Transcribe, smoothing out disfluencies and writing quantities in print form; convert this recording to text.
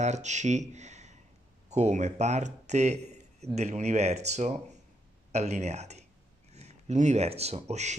Come parte dell'universo allineati. L'universo oscilla.